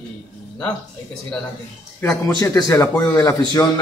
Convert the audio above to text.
Y nada, hay que seguir adelante. Mira, ¿cómo sientes el apoyo de la afición?